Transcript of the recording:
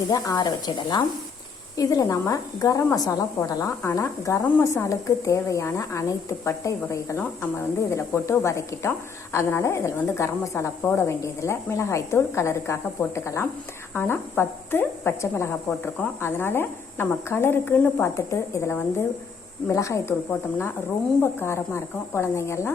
இதை ஆற வச்சிடலாம். இதில் நம்ம கரம் மசாலா போடலாம். ஆனால் கரம் மசாலுக்கு தேவையான அனைத்து பட்டை வகைகளும் நம்ம வந்து இதில் போட்டு வதக்கிட்டோம். அதனால் இதில் வந்து கரம் மசாலா போட வேண்டியதில்லை. மிளகாய்த்தூள் கலருக்காக போட்டுக்கலாம். ஆனால் 10 பச்சை மிளகாய் போட்டிருக்கோம். அதனால் நம்ம கலருக்குன்னு பார்த்துட்டு இதில் வந்து மிளகாய்த்தூள் போட்டோம்னா ரொம்ப காரமாக இருக்கும். குழந்தைங்கெல்லாம்.